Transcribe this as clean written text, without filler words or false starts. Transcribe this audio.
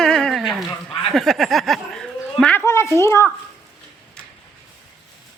หมาคนละสีเนาะ